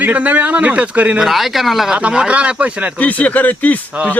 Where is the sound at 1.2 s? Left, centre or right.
Centre.